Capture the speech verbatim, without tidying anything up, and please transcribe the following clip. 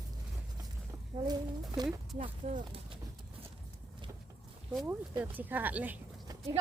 เราเลย หลักเกิด โอ้ยเกือบสิขาดเลย